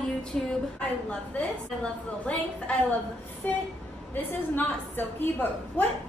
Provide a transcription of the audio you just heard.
YouTube, I love this. I love the length. I love the fit. This is not silky, but what?